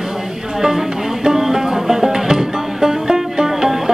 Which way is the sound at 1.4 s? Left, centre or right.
Centre.